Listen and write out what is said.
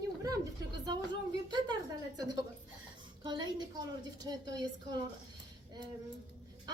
Nie ubrałam, dziewczyny, tylko założyłam, mówię, petarda, lecę do Was. Kolejny kolor, dziewczyny, to jest kolor.